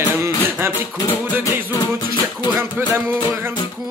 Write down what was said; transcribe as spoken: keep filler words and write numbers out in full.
Un petit coup de grisou, touche à court un peu d'amour, un petit coup.